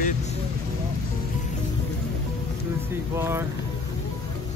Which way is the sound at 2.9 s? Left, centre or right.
Centre.